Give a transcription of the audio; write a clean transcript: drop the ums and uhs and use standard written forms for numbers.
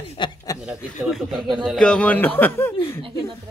Mira, aquí te va a tocar perder la ¿Cómo no?